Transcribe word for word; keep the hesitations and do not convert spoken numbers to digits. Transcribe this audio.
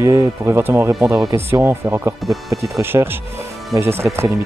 Pour éventuellement répondre à vos questions, faire encore des petites recherches, mais je serai très limité.